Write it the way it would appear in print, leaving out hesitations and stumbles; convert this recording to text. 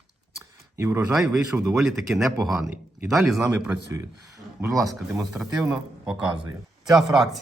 І врожай вийшов доволі таки непоганий. І далі з нами працюють. Будь ласка, демонстративно показую. Ця фракція.